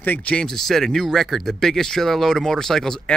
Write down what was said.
Think James has set a new record, the biggest trailer load of motorcycles